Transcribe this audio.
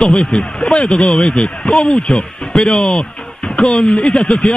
Dos veces, capaz le tocó dos veces, como mucho, pero con esa sociedad.